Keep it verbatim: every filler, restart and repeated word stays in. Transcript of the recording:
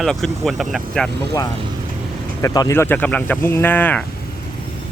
เราขึ้นควนตำหนักจันทร์เมื่อวาน แต่ตอนนี้เราจะกำลังจะมุ่งหน้า